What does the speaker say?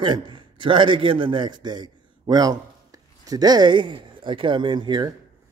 Try it again the next day. Well, today I come in here.